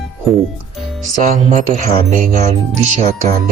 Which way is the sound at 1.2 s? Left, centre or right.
Right.